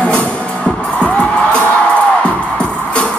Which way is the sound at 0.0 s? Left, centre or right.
Left.